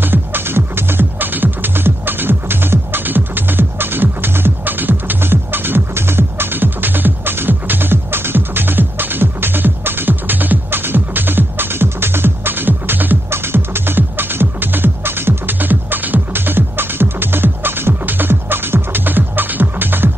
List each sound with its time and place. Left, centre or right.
0.0 s music: right